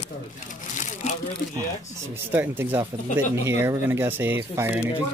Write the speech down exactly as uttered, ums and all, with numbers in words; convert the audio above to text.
Algorithm G X. So we're starting things off with Litten here. We're gonna guess a Fire Energy.